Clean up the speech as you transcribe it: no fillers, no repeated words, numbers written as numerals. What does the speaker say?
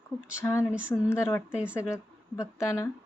खूप छान आणि सुंदर वाटतं हे सगळं बघताना.